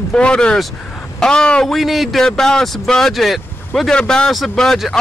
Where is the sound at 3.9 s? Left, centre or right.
Centre.